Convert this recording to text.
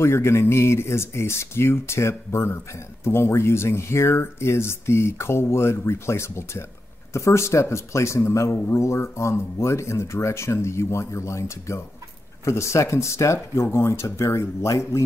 What you're going to need is a skew tip burner pen. The one we're using here is the Colwood replaceable tip. The first step is placing the metal ruler on the wood in the direction that you want your line to go. For the second step, you're going to very lightly